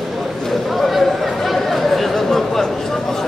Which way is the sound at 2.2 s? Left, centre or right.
Centre.